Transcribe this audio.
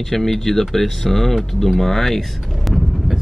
Tinha medido a pressão e tudo mais.